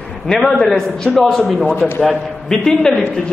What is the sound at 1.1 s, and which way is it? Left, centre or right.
Speech, centre.